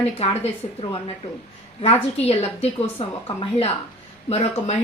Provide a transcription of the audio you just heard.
ఆడదే శత్రువు అన్నట్టు రాజకీయ లబ్ధి కోసం ఒక మహిళ మరొక మహిళ.